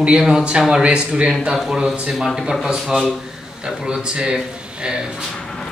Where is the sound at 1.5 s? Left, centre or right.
Centre.